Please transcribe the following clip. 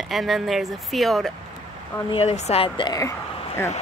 And then there's a field on the other side there. Oh.